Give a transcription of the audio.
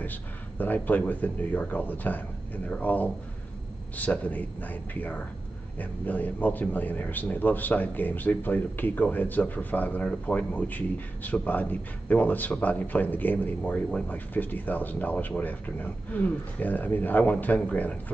That I play with in New York all the time, and they're all 7, 8, 9 PR and multimillionaires, and they love side games. They played a Kiko heads up for 500 a point, Mochi, Svobodny. They won't let Svobodny play in the game anymore. He won like $50,000 one afternoon. And I mean, I won 10 grand in